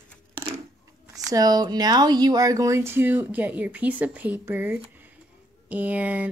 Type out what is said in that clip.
So now you are going to get your piece of paper and